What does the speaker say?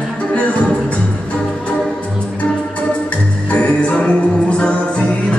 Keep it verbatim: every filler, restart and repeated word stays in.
Les romantiques, les amours infidèles.